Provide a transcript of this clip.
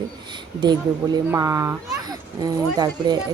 দেখবে বলে মা, তারপরে।